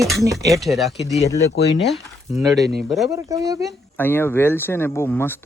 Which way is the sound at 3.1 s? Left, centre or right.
Centre.